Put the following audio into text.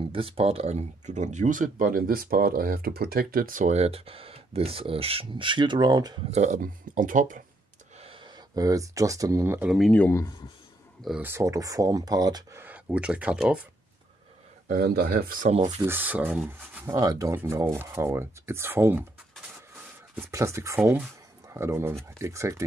This part I do not use it, but in this part I have to protect it, so I had this shield around on top. It's just an aluminium sort of form part which I cut off. And I have some of this, I don't know how it's foam. It's plastic foam. I don't know exactly.